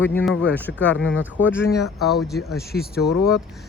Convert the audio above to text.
Сьогодні нове шикарне надходження Audi A6 Allroad.